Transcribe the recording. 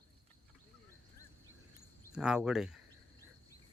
अवघड आहे.